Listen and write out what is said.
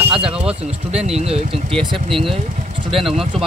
A jaga o chwng student ni wngwi, chwng TSF ni wngwi student rokno chuba.